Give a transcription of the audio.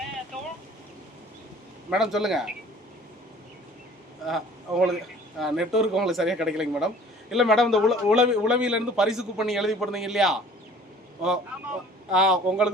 Madam சொல்லுங்கள். உங்களுக்கு network உங்களுக்கு சரியாக கிடைக்கலைங்க மேடம். இல்லை மேடம், இந்த உளவியிலேருந்து பரிசு கூப்பன் எழுதி போட்டிருந்தீங்க இல்லையா? உங்களுக்கு.